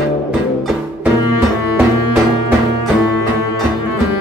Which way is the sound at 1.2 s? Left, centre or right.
Left.